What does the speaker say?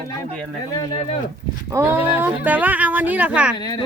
ทุเรียนอะไรก็มีครับผม โอ้แต่ว่าเอาอันนี้แหละค่ะ